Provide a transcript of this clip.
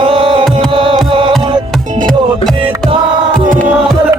যদি তার।